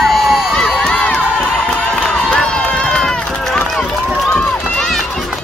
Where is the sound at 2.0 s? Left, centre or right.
Centre.